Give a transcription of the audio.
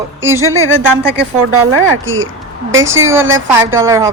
Usually এটার দাম থাকে $4 আর কি, বেশি হলে $5 হবে।